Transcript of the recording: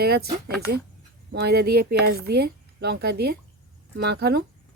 হয়ে গেছে, এই যে ময়দা দিয়ে, পেঁয়াজ দিয়ে, লঙ্কা দিয়ে মাখানো।